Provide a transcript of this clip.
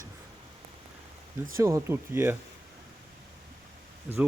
Для цього тут є.